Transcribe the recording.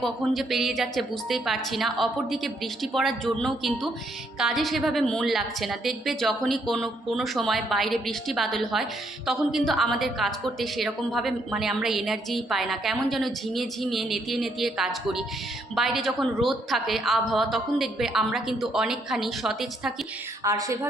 কখন যে পেরিয়ে যাচ্ছে বুঝতেই পারছি না। অপরদিকে বৃষ্টি পড়ার জন্যও কিন্তু কাজে সেভাবে মন লাগছে না। দেখবে যখনই কোনো কোনো সময় বাইরে বৃষ্টি বাদল হয়, তখন কিন্তু আমাদের কাজ করতে সেরকমভাবে মানে আমরা এনার্জিই পাই না, কেমন যেন ঝিমিয়ে ঝিমিয়ে নেতিয়ে নেতিয়ে কাজ করি। বাইরে যখন রোদ থাকে আবহাওয়া, তখন দেখবে আমরা কিন্তু অনেকখানি সতেজ থাকি আর সেভাবে।